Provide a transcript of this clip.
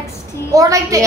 Or like the